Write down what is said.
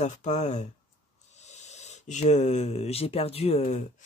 Savent pas, j'ai perdu.